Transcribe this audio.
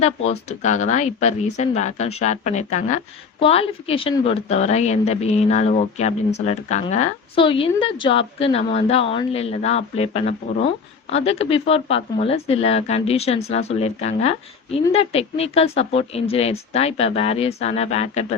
போஸ்ட்டுக்காக தான் இப்போ recent vacant share பண்ணியிருக்காங்க. குவாலிஃபிகேஷன் பொறுத்தவரை எந்த பிஇனாலும் ஓகே அப்படின்னு சொல்லியிருக்காங்க. ஸோ இந்த ஜாப்க்கு நம்ம வந்து ஆன்லைனில் தான் அப்ளை பண்ண போகிறோம். அதுக்கு பிஃபோர் பார்க்கும்போது சில கண்டிஷன்ஸ்லாம் சொல்லியிருக்காங்க. இந்த technical support engineers தான் இப்போ வேரியஸான வேக்கண்ட்.